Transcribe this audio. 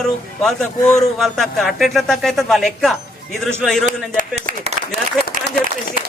వాళ్ళ తక్కువ, వాళ్ళ తక్కువ అట్టెట్లా తక్కువ అవుతుంది, వాళ్ళు ఎక్క. ఈ దృష్టిలో ఈ రోజు నేను చెప్పేసి మీరు అని చెప్పేసి.